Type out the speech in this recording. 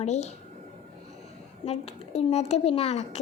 കൂടി. എന്നിട്ട് പിന്നെ ഇളക്കി.